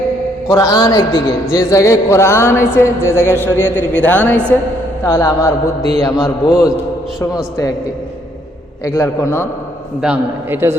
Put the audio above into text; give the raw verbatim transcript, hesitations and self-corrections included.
কোরআন একদিকে। যে জায়গায় কোরআন আইছে, যে জায়গায় শরীয়তের বিধান আইছে, তাহলে আমার বুদ্ধি, আমার বোঝ সমস্ত একদিকে, এগুলার কোনো দাম নাই। এটা।